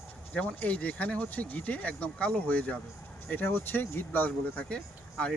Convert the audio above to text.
যেমন এই যেখানে হচ্ছে গিটে একদম কালো হয়ে যাবে, এটা হচ্ছে গিট ব্লাস্ট বলে থাকে। আর।